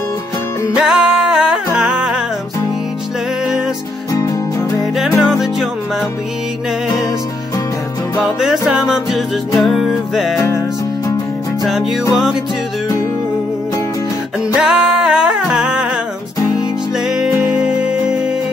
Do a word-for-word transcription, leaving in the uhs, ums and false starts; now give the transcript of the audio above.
And I'm speechless. You already know that you're my weakness. After all this time, I'm just as nervous every time you walk into the room. And I'm speechless.